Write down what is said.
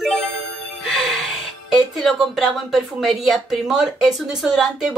Este lo compramos en Perfumería Primor, es un desodorante.